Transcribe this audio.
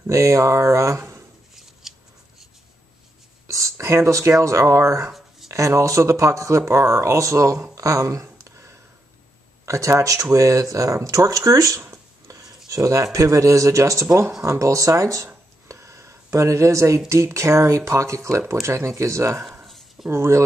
They are handle scales are, and also the pocket clip are also attached with Torx screws, so that pivot is adjustable on both sides. But it is a deep carry pocket clip, which I think is a really